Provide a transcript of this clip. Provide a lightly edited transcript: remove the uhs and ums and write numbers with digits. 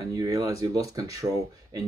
And you realize you lost control and